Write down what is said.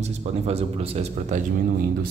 Vocês podem fazer o processo para estar diminuindo.